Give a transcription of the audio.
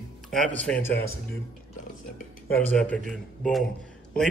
That was fantastic, dude. That was epic. That was epic, dude. Boom.